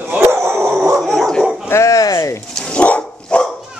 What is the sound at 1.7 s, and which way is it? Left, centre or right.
Bow-wow, left.